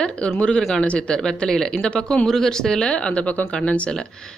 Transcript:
ஒரு முருகர் கான சித்தர் வெத்தலையில். இந்த பக்கம் முருகர் சிலை, அந்த பக்கம் கண்ணன் சிலை.